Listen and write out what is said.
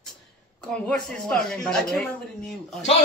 Come on, what's his starting, by the way? I can't remember the name.